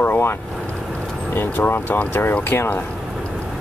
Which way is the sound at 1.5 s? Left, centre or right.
Left.